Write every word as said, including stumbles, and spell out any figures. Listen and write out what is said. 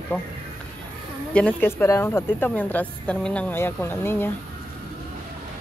Tienes que esperar un ratito mientras terminan allá con la niña.